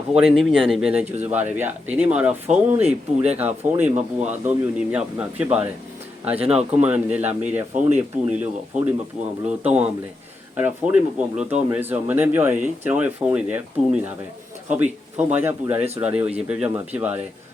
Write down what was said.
ဟိုကနေ့နည်းပညာနေပြန်လဲကြိုဆိုပါတယ်ဗျ။ဒီနေ့မှာတော့ဖုန်းတွေပူတဲ့အခါဖုန်းတွေမပူအောင်အသုံးပြုနည်းမြောက်ပြီးမှဖြစ်ပါတယ်။ကျွန်တော် comment နေလာမေးတယ်ဖုန်းတွေပူနေလို့ပေါ့ဖုန်းတွေမပူအောင်ဘယ်လိုသုံးအောင်မလဲ။အဲ့တော့ဖုန်းတွေမပူအောင်ဘယ်လိုသုံးမလဲဆိုတော့မနေ့ပြောရင်ကျွန်တော်ရဲ့ဖုန်းတွေလည်းပူနေတာပဲ။ဟုတ်ပြီဖုန်းဘာကြောင့်ပူတာလဲဆိုတာလေးကိုအရင်ပြောပြမှာဖြစ်ပါတယ်။